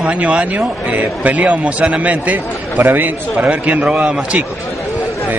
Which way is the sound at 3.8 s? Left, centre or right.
Centre.